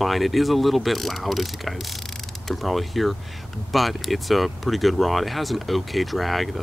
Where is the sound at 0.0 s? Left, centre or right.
Centre.